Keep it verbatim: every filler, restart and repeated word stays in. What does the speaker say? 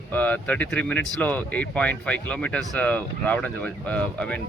Thirty three మినిట్స్లో eight point five kilometres రావడం, I mean.